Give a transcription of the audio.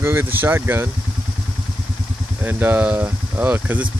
Go get the shotgun. And oh, because it's